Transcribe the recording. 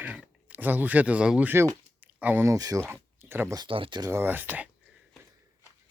Заглушити заглушив, а воно все. Треба стартер завести.